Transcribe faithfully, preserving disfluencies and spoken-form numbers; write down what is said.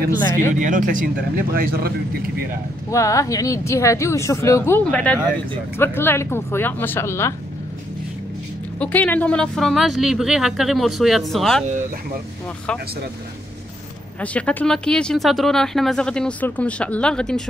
نص كيلو ديالو ثلاثين درهم، اللي بغى يجرب يدي الكبيرة عاد. واه، يعني يدي هادي ويشوف le goût ومن بعد. تبارك الله عليكم خويا، ما شاء الله. وكاين عندهم هنا فروماج اللي يبغي هكا غير morceau يات صغار. الأحمر. واخا. عشرة دراهم. عشيقات المكياج انتظرونا، حنا مازال غادي نوصلوا لكم ان شاء الله. غادي نشوف.